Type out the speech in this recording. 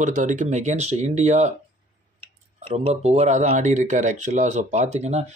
பொறுத்த வரைக்கும் against India ரொம்ப புவராக தான் ஆடி இருக்கார் ஆக்சுவலாக. ஸோ பார்த்தீங்கன்னா